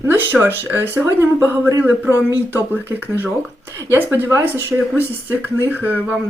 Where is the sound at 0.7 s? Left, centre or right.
Right.